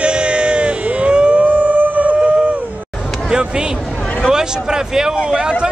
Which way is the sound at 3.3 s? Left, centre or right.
Centre.